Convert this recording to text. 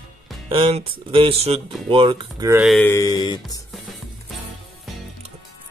And they should work great.